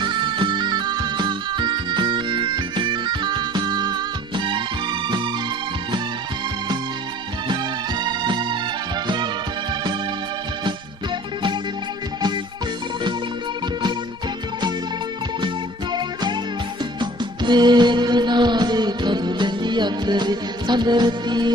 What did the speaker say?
වේදනාවේ කඳුලැලි අතරේ සඳ.